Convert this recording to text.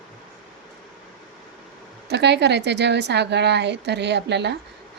तर काय करायचं आहे, ज्यावेळेस हा गळा आहे तर हे आपल्याला.